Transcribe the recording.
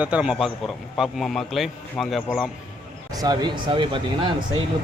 நம்ம பார்க்க போகிறோம். பார்ப்போமா மக்களே, வாங்க போகலாம். சாவி பார்த்தீங்கன்னா அந்த சைடில்.